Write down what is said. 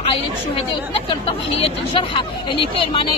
عائلات الشهداء وتنكر تضحيات الجرحى اللي كان معناها.